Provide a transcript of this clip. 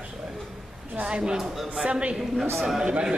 Actually. Well, I mean, somebody who knew somebody. It might have